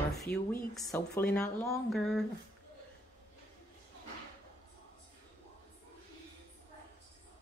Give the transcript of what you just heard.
A few weeks, hopefully not longer.